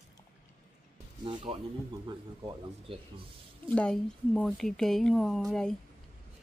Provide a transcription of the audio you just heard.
Nă kŏ ñu anai, hmâo mă, nă kŏ lăng čĕt hmâo. Đây, môi kì kì ngồi đây.